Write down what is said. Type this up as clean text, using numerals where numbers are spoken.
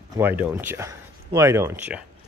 Why don't you? Why don't you?